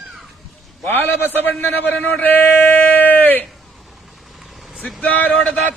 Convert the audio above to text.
ಬಾಲಬಸವಣ್ಣನವರ ನೋಡ್ರಿ, ಸಿದ್ಧಾರೂಢದ.